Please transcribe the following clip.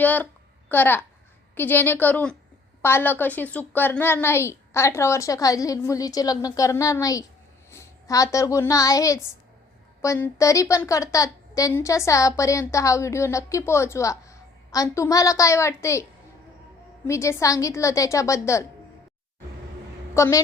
Share करा की जेणेकरून पालक अशी चूक करणार नाही, 18 वर्षाखालील मुलीचे लग्न करणार नाही. हा तर गुन्हा आहेच, पण तरी पण करतात, त्यांच्या पर्यंत हा व्हिडिओ नक्की पोहोचवा. आणि तुम्हाला काय वाटते मी जे सांगितलं त्याच्याबद्दल कमेंट.